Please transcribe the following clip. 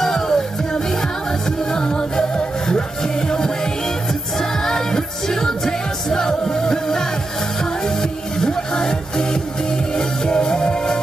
Tell me how much longer. I can't wait to time with you dance slow the night. Heartbeat, heartbeat, beat again.